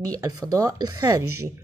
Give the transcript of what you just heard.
بالفضاء الخارجي.